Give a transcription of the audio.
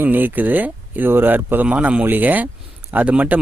நீக்குது. இது ஒரு அற்புதமான மூலிகை. அது மட்டும்.